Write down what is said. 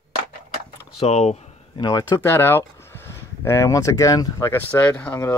So, you know, I took that out, and once again, like I said, I'm gonna